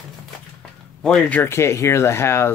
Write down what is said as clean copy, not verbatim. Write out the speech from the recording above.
Voyager kit here that has